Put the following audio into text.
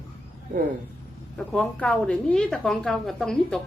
เออ แต่ของเก่าเดี๋ยวนี้แต่ของเก่าก็ต้องมีตัว